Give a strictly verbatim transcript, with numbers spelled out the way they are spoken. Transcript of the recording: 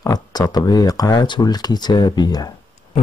التطبيقات الكتابية.